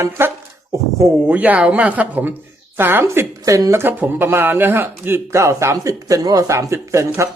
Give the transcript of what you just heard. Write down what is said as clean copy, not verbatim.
ณสักโอ้โหยาวมากครับผม30เซนนะครับผมประมาณนะฮะ29 30เซนว่า30เซนครับ